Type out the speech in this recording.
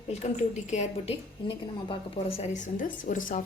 Welcome to DKR boutique. இன்றைக்கி நம்ம பார்க்க போகிற சாரீஸ் வந்து ஒரு சாஃப்ட்